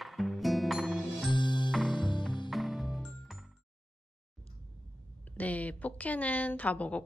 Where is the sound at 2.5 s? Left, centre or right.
Centre.